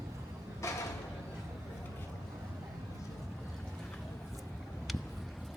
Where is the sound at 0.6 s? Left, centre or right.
Left.